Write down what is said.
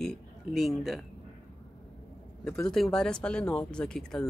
Linda. Depois eu tenho várias Phalaenopsis aqui que tá